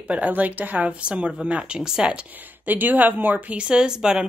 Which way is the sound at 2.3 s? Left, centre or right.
Right.